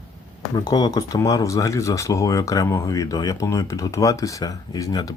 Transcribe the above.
Микола Костомаров взагалі заслуговує окремого відео. Я планую підготуватися і зняти.